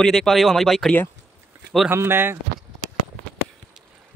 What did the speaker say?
और ये देख पा रहे हो हमारी बाइक खड़ी है और हम मैं।